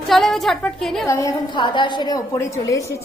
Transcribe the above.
চলো এবার ঝটপট খেয়ে নিই। আমি এখন খাওয়া দাওয়া সেরে ওপরে চলে এসেছি।